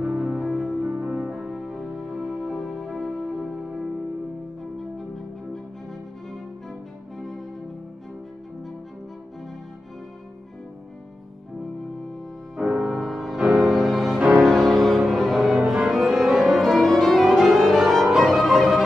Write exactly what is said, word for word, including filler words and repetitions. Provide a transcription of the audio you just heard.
(no speech)